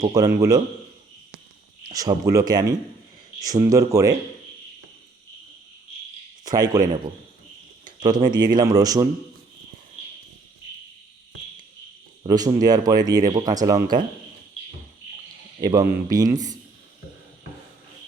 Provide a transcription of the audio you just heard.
উপকরণগুলো সবগুলোকে আমি সুন্দর করে ফ্রাই করে নেব। প্রথমে দিয়ে দিলাম রসুন। রসুন দেওয়ার পরে দিয়ে দেবো কাঁচা লঙ্কা এবং বিনস।